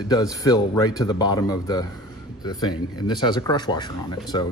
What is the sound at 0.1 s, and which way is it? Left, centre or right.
A man's voice, centre.